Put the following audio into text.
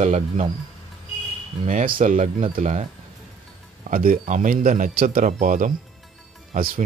லக்னம், மேச லக்னத்தில் அது அமைந்த நட்சத்திர பாதம் அஸ்வினி.